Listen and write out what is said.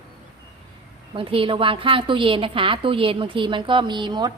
บางทีระวังข้างตู้เย็นนะคะ ตู้เย็นบางทีมันก็มีมด